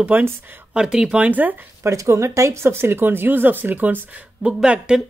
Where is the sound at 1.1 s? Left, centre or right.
Right.